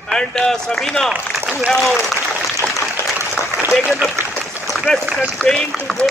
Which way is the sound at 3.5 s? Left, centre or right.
Right.